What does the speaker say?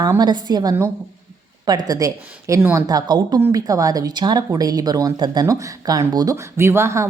ಸಾಮರಸ್ಯವನ್ನು ಪಡ್ತದೆ ಎನ್ನುವಂತಹ ಕೌಟುಂಬಿಕವಾದ ವಿಚಾರ ಕೂಡ ಇಲ್ಲಿ ಬರುವಂಥದ್ದನ್ನು ಕಾಣ್ಬೋದು. ವಿವಾಹ.